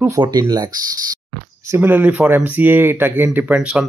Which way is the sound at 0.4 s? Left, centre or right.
Right.